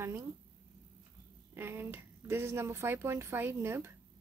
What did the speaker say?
Running, and this is number 5.5 nib.